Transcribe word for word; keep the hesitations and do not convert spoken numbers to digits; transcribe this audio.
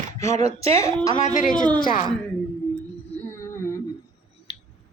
আর হচ্ছে আমাদের এই যে চা।